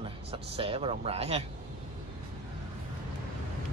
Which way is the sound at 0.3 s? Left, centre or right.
Centre.